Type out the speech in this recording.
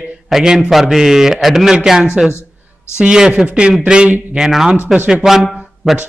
again for the adrenal cancers, CA15-3, again a non-specific one, but